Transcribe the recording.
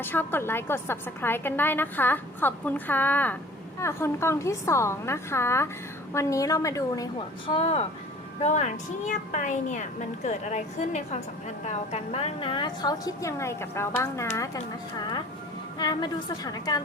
ชอบกดไลค์กด Subscribe กันได้นะคะ ขอบคุณค่ะ คนกองที่ 2 นะคะ วันนี้เรามาดูในหัวข้อ ระหว่างที่เงียบไปเนี่ยมันเกิดอะไรขึ้นในความสัมพันธ์เรากันบ้างนะ เขาคิดยังไงกับเราบ้างนะกันนะคะ มาดูสถานการณ์